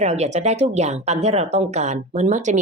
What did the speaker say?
เราอยากจะได้ทุกอย่างตามที่เราต้องการ มันมักจะมี